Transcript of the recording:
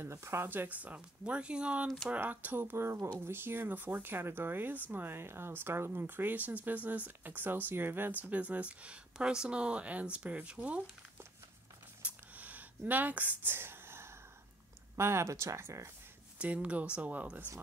And the projects I'm working on for October were over here in the four categories: my Scarlet Moon Creations business, Excelsior Events business, personal, and spiritual. Next, my habit tracker didn't go so well this month.